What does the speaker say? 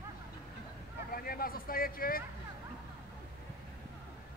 Dobra, nie ma, zostajecie.